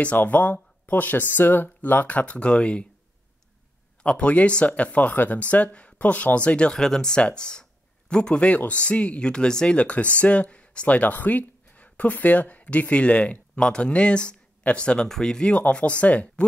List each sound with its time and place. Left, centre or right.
0.0 s speech: left
4.0 s speech: left
6.7 s speech: centre
15.0 s speech: centre
15.5 s speech: left